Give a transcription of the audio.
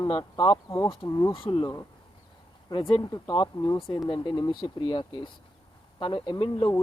ఉన్న top most న్యూస్ల్లో present top news ఏంటంటే Nimishapriya case. తను యెమెన్లో.